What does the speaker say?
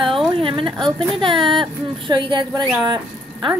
I'm going to open it up and show you guys what I got. I don't